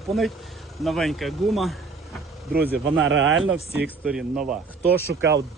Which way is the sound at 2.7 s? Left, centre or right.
Right.